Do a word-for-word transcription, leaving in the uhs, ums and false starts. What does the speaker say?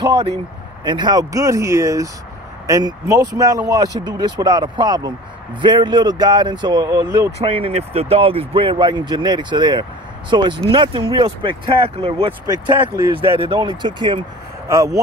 Taught him and how good he is, and most Malinois should do this without a problem. Very little guidance or, or little training if the dog is bred right and genetics are there. So it's nothing real spectacular. What's spectacular is that it only took him uh, one.